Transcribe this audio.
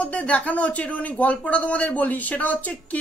মধ্যে দেখানো হচ্ছে, একটুখানি গল্পটা তোমাদের বলি, সেটা হচ্ছে।